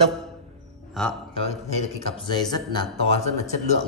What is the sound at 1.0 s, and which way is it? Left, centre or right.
Speech, centre.